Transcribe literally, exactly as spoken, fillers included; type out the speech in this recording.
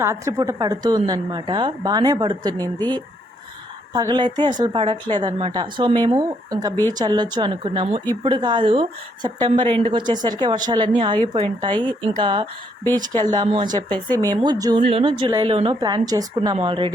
రాత్రిపూట పడుతూ ఉందన్నమాట, బాగానే పడుతుంది. పగలైతే అసలు పడట్లేదు అనమాట. సో మేము ఇంకా బీచ్ వెళ్ళొచ్చు అనుకున్నాము. ఇప్పుడు కాదు, సెప్టెంబర్ ఎండ్కి వచ్చేసరికి వర్షాలన్నీ ఆగిపోయి ఉంటాయి, ఇంకా బీచ్కి వెళ్దాము అని చెప్పేసి మేము జూన్లోనో జూలైలోనో ప్లాన్ చేసుకున్నాము ఆల్రెడీ.